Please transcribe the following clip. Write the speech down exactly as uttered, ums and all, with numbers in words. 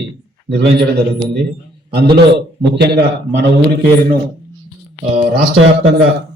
నిర్వహించడం జరుగుతుంది. అందులో ముఖ్యంగా మన ఊరి పేరును ఆ, రాష్ట్ర వ్యాప్తంగా.